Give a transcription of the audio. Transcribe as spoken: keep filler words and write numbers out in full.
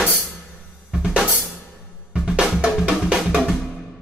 (no speech)